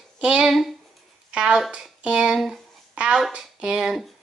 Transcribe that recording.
In, out, in, out, in.